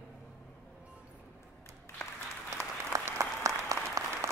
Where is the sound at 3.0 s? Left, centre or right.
Right.